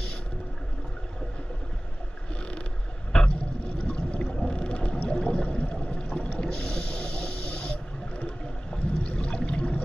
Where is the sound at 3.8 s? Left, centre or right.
Left.